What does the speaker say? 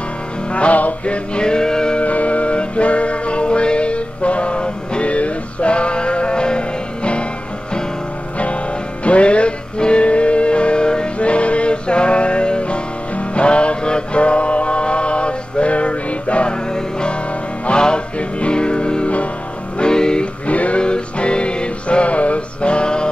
How can you turn away from his side? With tears in his eyes, on the cross there he dies. How can you refuse Jesus now?